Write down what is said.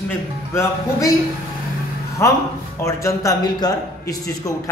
इसमें बखूबी हम और जनता मिलकर इस चीज़ को उठा।